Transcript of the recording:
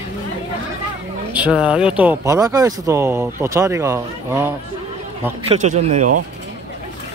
자, 이것도 바닷가에서도 또 자리가 막 펼쳐졌네요.